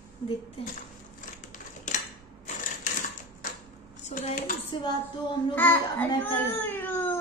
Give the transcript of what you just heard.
देखते हैं। So guys उसके बाद तो हम लोग, मैं पहले।